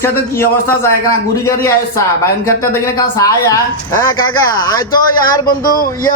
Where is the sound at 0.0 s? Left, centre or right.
Centre.